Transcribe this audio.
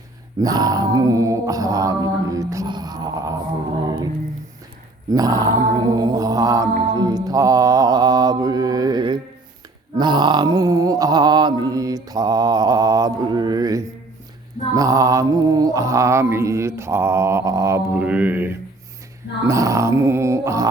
나무 아미타불, 나무 아미타불, 나무 아미타불, 나무 아미타불, 나무.